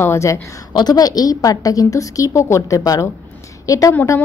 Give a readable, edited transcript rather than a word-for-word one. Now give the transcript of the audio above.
পাওয়া যায়, অথবা এই পার্টটা কিন্তু স্কিপও করতে পারো। এটা মোটামুটি।